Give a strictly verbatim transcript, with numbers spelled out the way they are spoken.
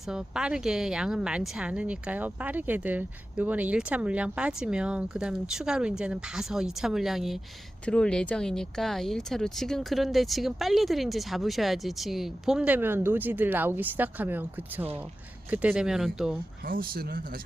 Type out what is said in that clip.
그래서 빠르게, 양은 많지 않으니까요. 빠르게들 요번에 일 차 물량 빠지면 그 다음 추가로 이제는 봐서 이 차 물량이 들어올 예정이니까 일 차로 지금, 그런데 지금 빨리들 이제 잡으셔야지. 지금 봄 되면 노지들 나오기 시작하면, 그쵸. 그때 되면은 또 하우스는 아직.